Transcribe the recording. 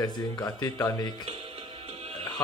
A Titanic.